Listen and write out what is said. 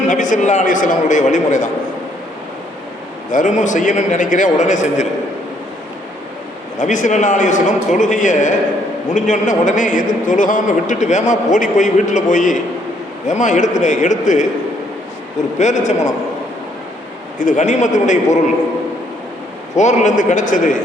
நபி ஸல்லல்லாஹு அலைஹி வஸல்லம் அவருடைய வழிமுறை தான். தர்மம் செய்யணும்னு நினைக்கிறேன், உடனே செஞ்சிரு. நபி ஸல்லல்லாஹு அலைஹி வஸல்லம் தொழுகையை முடிஞ்சோடனே உடனே எதுவும் தொழுகாமல் விட்டுட்டு வேகமாக ஓடி போய் வீட்டில் போய் வேகமாக எடுத்து ஒரு பேரிச்சம்பழம், இது கனிமத்தினுடைய பொருள், போர்லேருந்து கிடைச்சது.